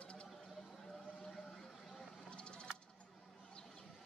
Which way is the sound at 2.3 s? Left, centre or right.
Left.